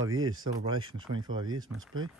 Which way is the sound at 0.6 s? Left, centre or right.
Centre.